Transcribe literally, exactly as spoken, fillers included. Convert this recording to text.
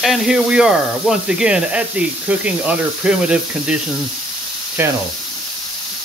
And here we are once again at the Cooking Under Primitive Conditions channel.